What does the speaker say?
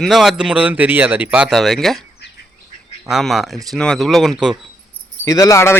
சின்ன வாத்து முடுறதுன்னு தெரியாதாடி பார்த்தாவ எங்க? ஆமாம், இது சின்ன வாத்து உள்ளே கொண்டு போ. இதெல்லாம் அடை.